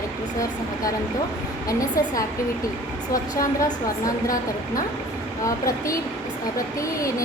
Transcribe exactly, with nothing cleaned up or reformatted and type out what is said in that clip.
Director sir సహకారంతో NSS activity Swachhandhra Swarnandhra తరఫున ఆ, ప్రతి ప్రతి.